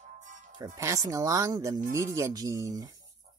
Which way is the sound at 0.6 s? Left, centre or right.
Centre.